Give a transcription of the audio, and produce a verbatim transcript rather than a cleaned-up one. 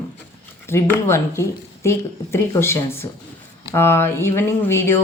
Triple వన్కి three three questions. Evening video.